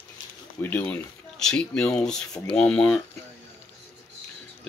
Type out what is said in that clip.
We're doing cheap meals from Walmart.